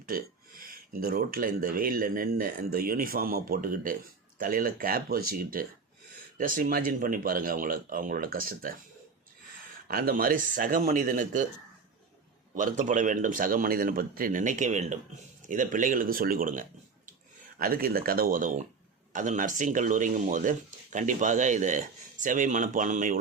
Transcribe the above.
இந்த ரோட்டில் இந்த வெயிலில் நின்று இந்த யூனிஃபார்மை போட்டுக்கிட்டு தலையில் கேப் வச்சுக்கிட்டு ஜஸ்ட் இமேஜின் பண்ணி பாருங்கள் அவங்களோட கஷ்டத்தை. அந்த மாதிரி சக மனிதனுக்கு வருத்தப்பட வேண்டும், சக மனிதனை பற்றி நினைக்க வேண்டும். இதை பிள்ளைகளுக்கு சொல்லிக் கொடுங்க. அதுக்கு இந்த கதை உதவும். அதுவும் நர்சிங் கல்லூரிங்கும் போது கண்டிப்பாக இது சேவை மனப்பான்மை.